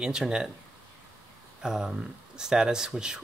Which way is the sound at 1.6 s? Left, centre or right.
Centre.